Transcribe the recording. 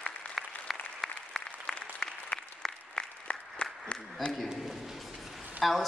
Thank you. Alice.